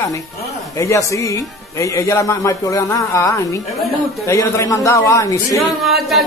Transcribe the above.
Ani. Ella sí, ella la más a Ani. Ella le trae mandado a Ani, sí. No, hasta.